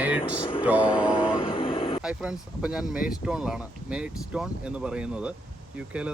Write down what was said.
Stone. Hi friends, അപ്പോൾ ഞാൻ മെയ്ഡ്സ്റ്റോണിലാണ്. Maidstone എന്ന് പറയുന്നത് UK-യിലെ